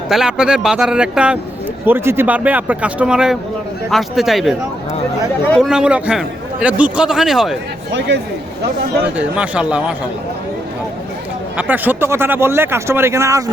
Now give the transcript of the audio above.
তাহলে আপনাদের বাজারের একটা পরিচিতি বাড়বে, আপনার কাস্টমারে আসতে চাইবে তুলনামূলক। হ্যাঁ, এটা দুধ কতখানি হয়? 6 কেজি। মাশাল্লাহ মাশাল্লাহ। আপনার সত্য কথাটা বললে কাস্টমার এখানে আসবে।